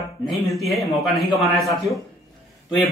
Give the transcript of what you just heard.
नहीं मिलती है, मौका नहीं गंवाना है साथियों। तो ये।